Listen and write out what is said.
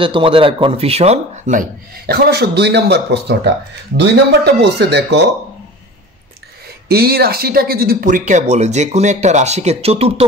তোমাদের আর কনফিউশন নাই। এখন আসো 2 নম্বর প্রশ্নটা। 2 নম্বরটা বলছে দেখো, এই রাশিটাকে যদি পরীক্ষায় বলে যে কোনো একটা রাশিকে চতুর্থ